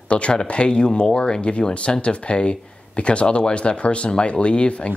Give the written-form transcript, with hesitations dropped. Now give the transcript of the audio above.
They'll try to pay you more and give you incentive pay because otherwise that person might leave and